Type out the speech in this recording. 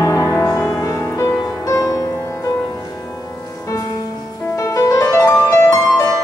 (no speech)